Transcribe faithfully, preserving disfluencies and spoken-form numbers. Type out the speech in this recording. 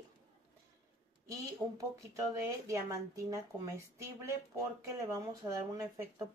Y un poquito de diamantina comestible porque le vamos a dar un efecto.